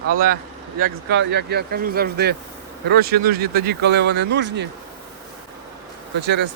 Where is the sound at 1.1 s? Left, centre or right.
Right.